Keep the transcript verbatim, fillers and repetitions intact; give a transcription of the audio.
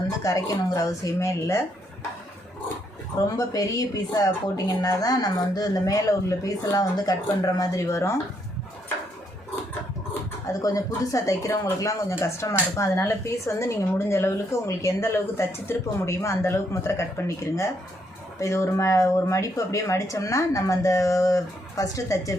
வந்து கரைக்கணுங்கிற அவசியமே இல்லை. ரொம்ப பெரிய பீஸாக போட்டிங்கன்னா தான் நம்ம வந்து இந்த மேலே உள்ள பீஸெல்லாம் வந்து கட் பண்ணுற மாதிரி வரும். அது கொஞ்சம் புதுசாக தைக்கிறவங்களுக்குலாம் கொஞ்சம் கஷ்டமாக இருக்கும். அதனால் பீஸ் வந்து நீங்கள் முடிஞ்ச அளவுக்கு உங்களுக்கு எந்த அளவுக்கு தைச்சி திருப்ப முடியுமோ அந்த அளவுக்கு மாத்திரம் கட் பண்ணிக்கிறங்க. இப்போ இது ஒரு ம ஒரு மடிப்பு அப்படியே மடித்தோம்னா நம்ம அந்த ஃபஸ்ட்டு தைச்ச.